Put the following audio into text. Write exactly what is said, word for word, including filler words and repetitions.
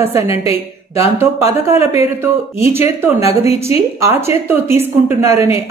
అంటే దాంతో పథకాల పేరుతో ఈ చేత్తో నగదు ఇచ్చి ఆ చేత్తో తీసుకుంటున్నారనే.